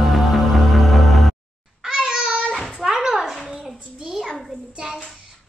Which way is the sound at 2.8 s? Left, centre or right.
Centre.